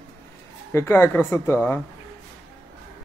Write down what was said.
Какая красота, а?